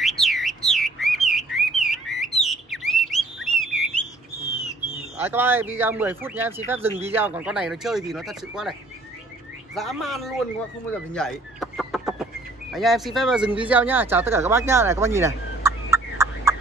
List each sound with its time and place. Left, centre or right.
0.0 s bird: centre
5.1 s speech: centre
6.9 s speech: right
7.2 s speech: centre
9.8 s speech: centre
10.9 s chicken: centre
12.7 s speech: centre